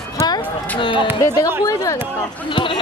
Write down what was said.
8? 네. 내가 호해줘야겠다.